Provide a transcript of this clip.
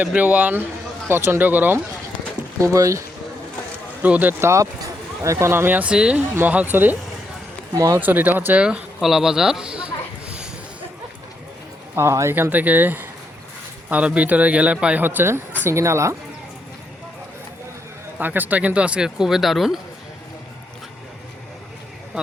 Everyone, প্রচণ্ড গরম, খুবই রোদের তাপ। এখন আমি আছি মহালছড়ি। মহালছড়িটা হচ্ছে কলা বাজার। এখান থেকে আরও ভিতরে গেলে পাই হচ্ছে সিঙ্গিনালা। আকাশটা কিন্তু আজকে খুবই দারুণ।